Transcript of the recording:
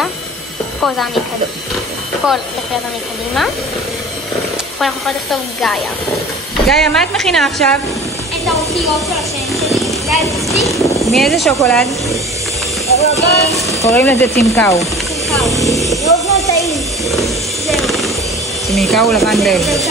פה זה המקדימה. פה לכיית המקדימה. פה אנחנו יכולות לכתוב גאיה. גאיה, מה את מכינה עכשיו? את האותיות של השם שלי. גאיה, זה מספיק? מאיזה שוקולד? קוראים לזה צימקאו. צימקאו. מאוד מאוד טעים. זהו. צימקאו לבן.